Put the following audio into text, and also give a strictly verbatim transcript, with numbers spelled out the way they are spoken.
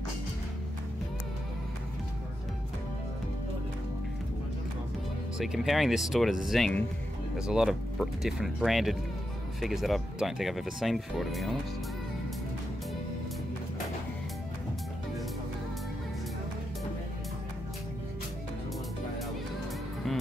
See, comparing this store to Zing, there's a lot of br- different branded figures that I don't think I've ever seen before, to be honest.